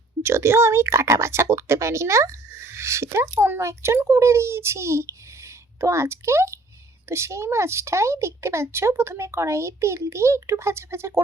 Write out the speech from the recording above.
যদিও আমি কাটা বাছা করতে পারি না, সেটা অন্য একজন করে দিয়েছি। তো আজকে তো সেই মাছটাই দেখতে পাচ্ছ, প্রথমে কড়াইয়ে তেল দিয়ে একটু ভাজা ভাজা করে।